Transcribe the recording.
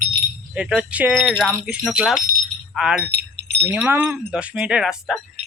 এটা হচ্ছে রামকৃষ্ণ ক্লাব, আর মিনিমাম 10 মিনিটের রাস্তা।